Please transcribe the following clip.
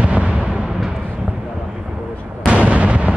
Classifica rapidi velocità.